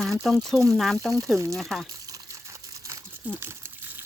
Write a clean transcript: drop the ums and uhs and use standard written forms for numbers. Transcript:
น้ำต้องชุ่มน้ำต้องถึงอะค่ะ